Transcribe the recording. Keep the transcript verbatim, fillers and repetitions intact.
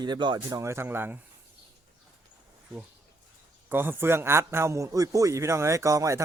เรียบร้อยพี่น้องเอ้ยทางหลัง โอ้ กองเฟืองอัดเฮาหมุนอุ้ยปุ้ยพี่น้องเอ้ยกองไว้ทาง